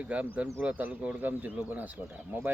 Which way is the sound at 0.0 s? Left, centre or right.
Right.